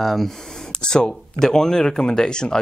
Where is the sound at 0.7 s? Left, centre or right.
Centre.